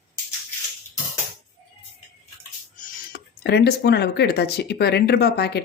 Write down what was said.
2 spoon அளவுக்கு எடுத்தாச்சு. இப்போ 2 ரூபாய் பாக்கெட்.